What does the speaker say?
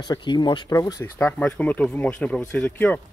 Aqui e mostro pra vocês, tá? Mas como eu tô mostrando pra vocês aqui, ó.